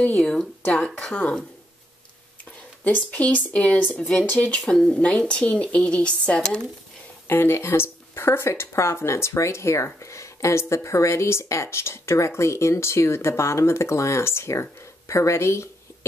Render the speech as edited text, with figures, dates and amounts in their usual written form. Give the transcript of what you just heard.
U.com. This piece is vintage from 1987, and it has perfect provenance right here as the Peretti's etched directly into the bottom of the glass here. Peretti